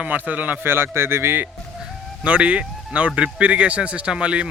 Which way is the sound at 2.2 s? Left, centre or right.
Right.